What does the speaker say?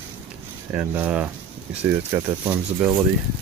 And you see it's got that flimsibility.